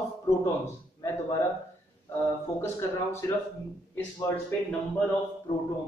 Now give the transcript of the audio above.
Protons. मैं दोबारा focus कर रहा हूं सिर्फ इस वर्ड्स पे, number of proton.